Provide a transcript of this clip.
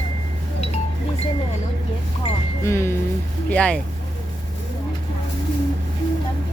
ดีไซเนอร์หนูเจ็บคอ พี่ไอ